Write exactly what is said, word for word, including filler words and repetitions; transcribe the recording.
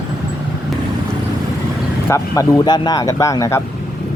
ครับมาดูด้านหน้ากันบ้างนะครับ